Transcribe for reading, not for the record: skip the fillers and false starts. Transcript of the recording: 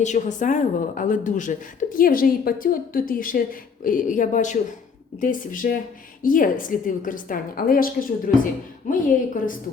Нічого зайвого, але дуже. Тут є вже і патьот, тут і ще, я бачу, десь вже є сліди використання. Але я ж кажу, друзі, ми її користуємося.